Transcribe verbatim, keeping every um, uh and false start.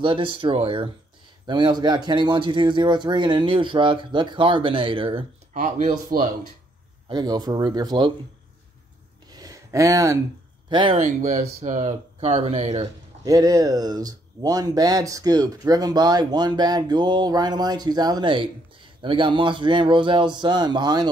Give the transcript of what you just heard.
The Destroyer. Then we also got Kenny one two two zero three in a new truck, the Carbonator. Hot Wheels float. I could go for a root beer float. And pairing with uh, Carbonator, it is One Bad Scoop, driven by One Bad Ghoul, Rhinomite two thousand eight. Then we got Monster Jam Roselle's son behind the